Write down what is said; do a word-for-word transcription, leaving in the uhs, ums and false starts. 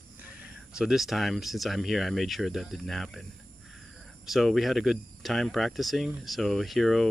So this time, since I'm here, I made sure that didn't happen. So we had a good time practicing. So Hero.